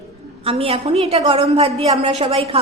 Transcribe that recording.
আমি এখনই এটা গরম ভাত দিয়ে আমরা সবাই খাবো।